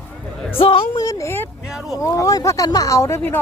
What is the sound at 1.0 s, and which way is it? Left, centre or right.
Speech, left.